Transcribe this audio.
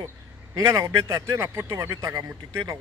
Ngai nakobeta te na poto, babetaka motu te.